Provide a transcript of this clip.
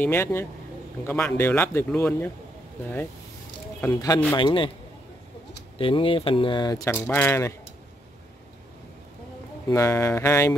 nhé. Các bạn đều lắp được luôn nhé. Đấy. Phần thân bánh này đến cái phần chằng ba này là 20.